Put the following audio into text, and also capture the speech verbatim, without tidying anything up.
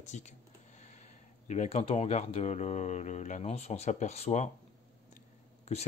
Et bien, quand on regarde l'annonce, on s'aperçoit que c'est